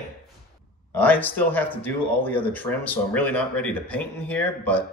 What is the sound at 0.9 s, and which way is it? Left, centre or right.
Speech, centre.